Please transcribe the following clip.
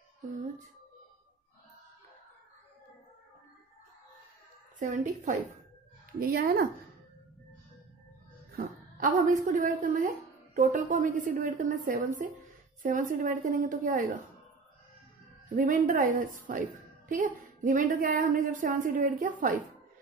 5 75, यही आया ना। हाँ, अब हमें इसको डिवाइड करना है, टोटल को हमें किसे डिवाइड करना है, 7 से। 7 से डिवाइड करेंगे तो क्या आएगा, रिमाइंडर आएगा 5, ठीक है। रिमाइंडर क्या आया, हमने जब 7 से डिवाइड किया 5।